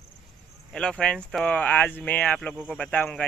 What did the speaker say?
Hello friends, तो आज मैं आप लोगों को बताऊंगा।